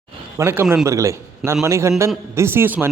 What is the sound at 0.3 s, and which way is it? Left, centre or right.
A man's voice, right.